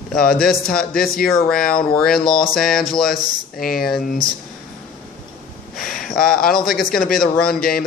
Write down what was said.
This year around, we're in Los Angeles, and I don't think it's going to be the run game.